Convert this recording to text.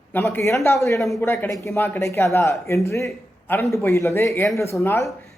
நமக்கு இரண்டாவது இடம் கூட கிடைக்குமா கிடைக்காதா என்று அரண்டு போயுள்ளது. ஏனென்று சொன்னால்,